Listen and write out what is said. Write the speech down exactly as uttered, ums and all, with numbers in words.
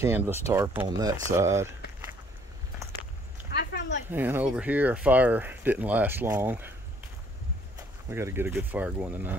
Canvas tarp on that side. I found like And over here, our fire didn't last long. We got to get a good fire going tonight.